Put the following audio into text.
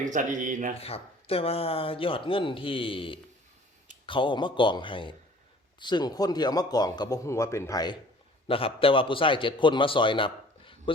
จังซั่นอีหลีนะ ครับ แต่ว่ายอดเงินที่เขาเอามากองให้ ซึ่งคนที่เอามากองก็บ่ฮู้ว่าเป็นไผนะครับ แต่ว่าผู้ชายเจ็ดคนมาซอยนับ ผู้